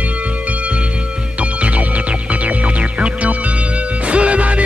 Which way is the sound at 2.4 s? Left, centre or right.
Right.